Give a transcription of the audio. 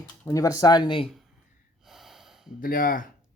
Універсальний для.